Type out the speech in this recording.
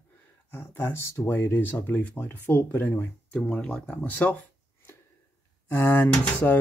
That's the way it is, I believe, by default. But anyway, didn't want it like that myself. And so